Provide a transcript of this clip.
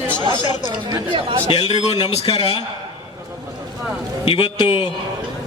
ಎಲ್ರಿಗೂ ನಮಸ್ಕಾರ. ಇವತ್ತು.